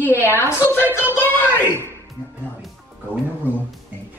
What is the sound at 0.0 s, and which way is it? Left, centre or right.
Speech, left.